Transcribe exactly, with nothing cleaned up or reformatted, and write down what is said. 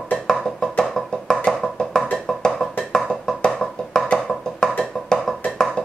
(no speech)